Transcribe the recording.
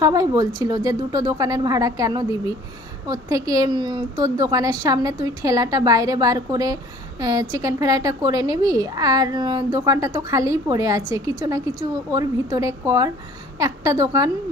সবাই বলছিল যে দুটো দোকানের ভাড়া কেন দিবি, ওর থেকে তোর দোকানের সামনে তুই ঠেলাটা বাইরে বার করে চিকেন ফ্রাইটা করে নিবি, আর দোকানটা তো খালিই পড়ে আছে, কিছু না কিছু ওর ভিতরে কর, একটা দোকান।